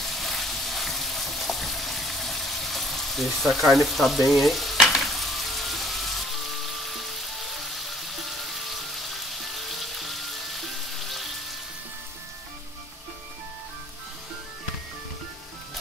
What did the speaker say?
Deixa essa carne ficar bem aí.